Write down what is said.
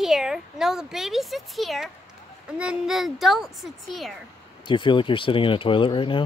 Here. No, the baby sits here, and then the adult sits here. Do you feel like you're sitting in a toilet right now?